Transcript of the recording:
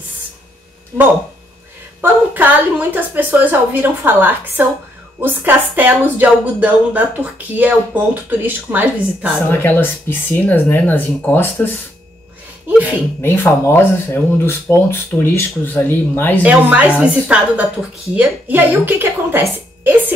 Bom, Pamukkale, muitas pessoas já ouviram falar que são os castelos de algodão da Turquia, é o ponto turístico mais visitado. São aquelas piscinas, né, nas encostas. Enfim. Bem famosas, é um dos pontos turísticos ali mais visitados. É o mais visitado da Turquia. E aí o que que acontece? Esse